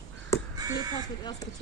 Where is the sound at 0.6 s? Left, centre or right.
Centre.